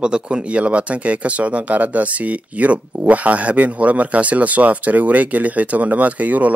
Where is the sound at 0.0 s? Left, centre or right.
Centre.